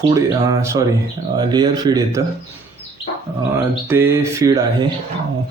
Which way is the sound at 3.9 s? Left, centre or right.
Centre.